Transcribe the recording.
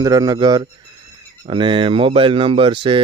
સુરેન્દ્રનગર અને mobile number છે.